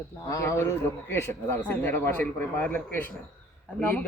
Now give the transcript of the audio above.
ആ ഒരു ലൊക്കേഷൻ, അതാണ് സിനിമയുടെ ഭാഷയിൽ പറയുമ്പോൾ ആ ലൊക്കേഷൻ.